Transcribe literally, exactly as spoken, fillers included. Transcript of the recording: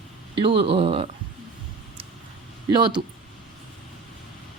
లూ లోతు.